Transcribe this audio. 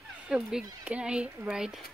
So big. Can I ride?